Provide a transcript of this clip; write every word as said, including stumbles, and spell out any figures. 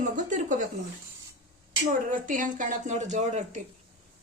ಮಗ್ಗು ತಿರ್ಕೋಬೇಕು ನೋಡ್ರಿ. ನೋಡ್ರಿ, ರೊಟ್ಟಿ ಹೆಂಗೆ ಕಾಣತ್ತೆ ನೋಡ್ರಿ, ಜೋಳ ರೊಟ್ಟಿ.